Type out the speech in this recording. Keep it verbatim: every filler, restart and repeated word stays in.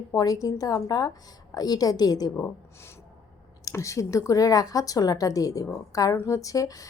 পরে কিন্তু আমরা এটা দিয়ে দেব, সিদ্ধ করে রাখা ছোলাটা দিয়ে দেব। কারণ হচ্ছে।